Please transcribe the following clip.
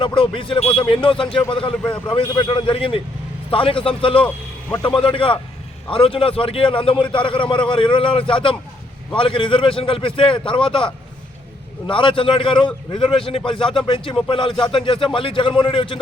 ఉన్నప్పుడు బీసీల కోసం ఎన్నో సంక్షేమ పథకాలు ప్రవేశపెట్టడం జరిగింది. స్థానిక సంస్థల్లో మొట్టమొదటిగా ఆ రోజున స్వర్గీయ నందమూరి తారక రామారావు గారు 24% వాళ్ళకి రిజర్వేషన్ కల్పిస్తే, తర్వాత నారా చంద్రబాబు గారు రిజర్వేషన్ 10% పెంచి 34% చేస్తే మళ్ళీ జగన్మోహన్ రెడ్డి వచ్చిన.